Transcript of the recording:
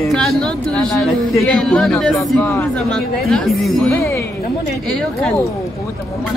Kano toujours lelo nde surprise ya makasi eyokani.